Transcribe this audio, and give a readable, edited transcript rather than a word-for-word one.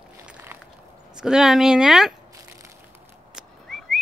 Skal du være med inn igjen?